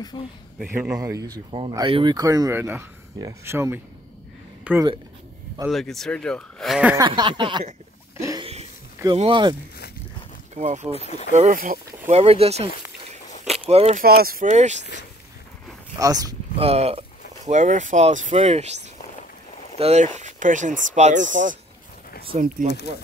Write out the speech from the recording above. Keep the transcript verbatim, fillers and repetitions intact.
They don't know how to use your phone. Are you recording me right now? Yes. Show me. Prove it. Oh, look, it's Sergio. Uh. Come on. Come on, fool. Whoever, whoever doesn't, whoever falls first, us, uh, whoever falls first, the other person spots something.